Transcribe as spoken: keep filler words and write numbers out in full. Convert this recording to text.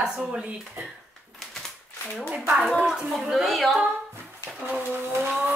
Soli. E, E vai, ultimo chiudo prodotto. Io. Oh.